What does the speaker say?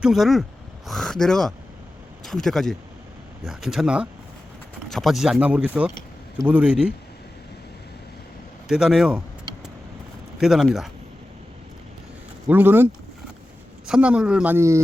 경사를 확 내려가 저 밑에까지. 야, 괜찮나? 자빠지지 않나 모르겠어. 저 모노레일이 대단해요. 대단합니다. 울릉도는 산나물을 많이.